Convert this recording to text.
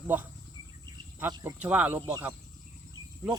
บ่ ผักตบชวารกบ่ครับ รก